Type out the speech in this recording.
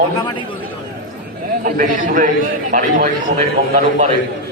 খুব বেশি দূরে বাড়ি নয় সুমনের গঙ্গার ওপারে।